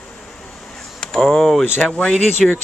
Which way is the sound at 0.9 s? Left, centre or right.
Centre.